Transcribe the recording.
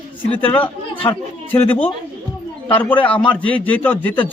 সিলেটেরা ছেড়ে দেবো। তারপরে আমার যেটা।